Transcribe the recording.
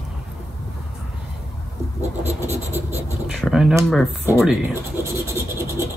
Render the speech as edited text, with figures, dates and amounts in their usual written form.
Try number 40.